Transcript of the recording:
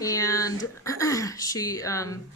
And she